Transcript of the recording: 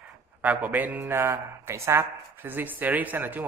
Và của bên cảnh sát, sheriff sẽ là chữ.